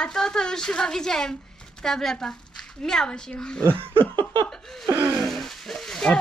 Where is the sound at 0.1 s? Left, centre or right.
Centre.